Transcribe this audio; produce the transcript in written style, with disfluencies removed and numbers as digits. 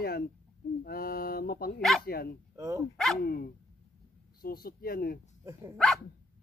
Yan. Mapang-inis yan. Oh. Susot yan eh.